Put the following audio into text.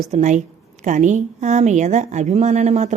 వస్తున్నాయి. కానీ ఆమె ఎద అభిమానాన్ని మాత్రం.